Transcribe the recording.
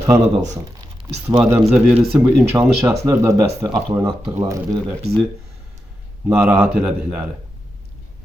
Tanıdılsın. İstifadəmizə verilsin. Bu imkanlı şəxslər də bəsdir at oynatdıqları, belə deyək, bizi narahat elədikləri.